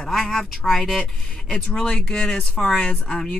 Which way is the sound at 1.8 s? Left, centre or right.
Centre.